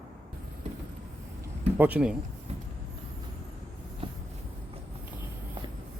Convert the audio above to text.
멋지네요.